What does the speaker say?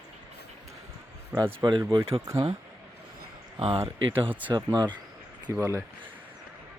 রাজবাড়ির বৈঠকখানা। আর এটা হচ্ছে আপনার কি বলে।